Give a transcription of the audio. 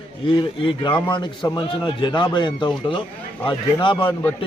ఈ గ్రామానికి సంబంధించిన జనాభా ఎంత ఉంటుందో ఆ జనాభాను బట్టి.